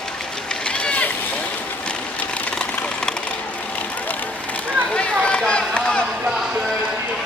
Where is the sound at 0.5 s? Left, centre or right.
Centre.